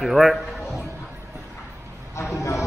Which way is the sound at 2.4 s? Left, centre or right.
Left.